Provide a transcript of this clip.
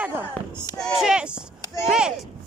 6, 5.